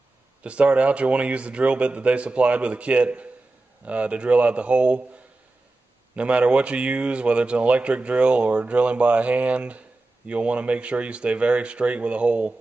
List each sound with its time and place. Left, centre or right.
0.4 s speech: right